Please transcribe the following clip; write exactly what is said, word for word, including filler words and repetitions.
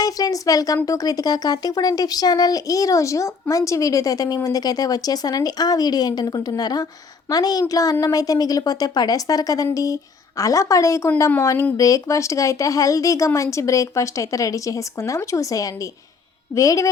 Hi friends, welcome to Krithika Karthik food and tips channel. ఈరోజు మంచి వీడియోతో అయితే మీ ముందుకైతే వచ్చేసానండి. ఆ వీడియో ఏంటనుకుంటున్నారా? మన ఇంట్లో అన్నం అయితే మిగిలిపోతే పడేస్తారు కదండి. అలా పడేయకుండా మార్నింగ్ బ్రేక్ఫాస్ట్గా అయితే హెల్తీగా మంచి బ్రేక్ఫాస్ట్ అయితే రెడీ చేసుకుందాం, చూసేయండి. వేడి.